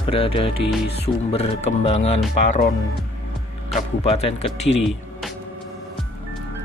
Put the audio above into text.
Berada di Sumberkembangan Paron, Kabupaten Kediri.